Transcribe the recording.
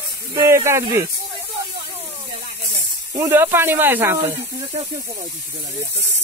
बे करत बे। उधर पानी में सांप।